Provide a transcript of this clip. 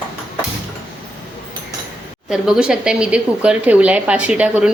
तर बघू शकता, मी ते कुकर ठेवला आहे, 5 शिट्या करून.